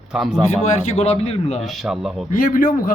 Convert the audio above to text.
Bu bizim o Tam zamanlama. erkek olabilir mi la? İnşallah olur. Niye biliyor musun?